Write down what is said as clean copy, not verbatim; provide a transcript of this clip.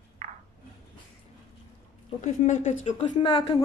وكيف ما كنقول.